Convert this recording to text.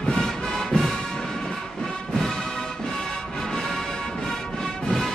(no speech)